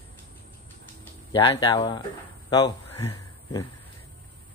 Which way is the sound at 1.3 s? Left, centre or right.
Centre.